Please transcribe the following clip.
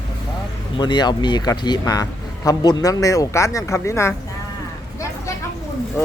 มื้อนี้เอามีกะทิมาทำบุญเนื่องในโอกาสยังครับนี้นะ จ้า แยกทำบุญ